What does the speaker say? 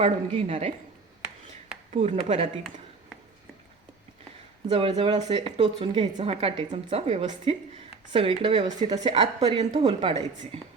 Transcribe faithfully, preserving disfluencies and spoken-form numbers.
पाडून घेणार आहे पूर्ण परातीत. जवळजवळ असे टोचून घ्यायचा हा काटे चमचा व्यवस्थित, सगळीकडे व्यवस्थित असे आतपर्यंत होल पाडायचे.